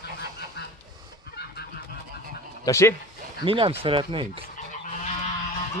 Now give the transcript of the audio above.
Tessék? Mi nem szeretnénk.